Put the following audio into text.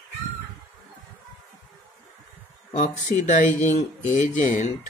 Oxidizing agent.